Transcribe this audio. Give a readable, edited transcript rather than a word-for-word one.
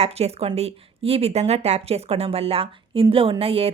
Tap చేసుకోండి. ఈ విధంగా ట్యాప్ చేసుకోవడం వల్ల ఇందులో ఉన్న ఎయిర్